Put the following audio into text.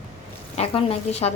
এখন ম্যাগির স্বাদ।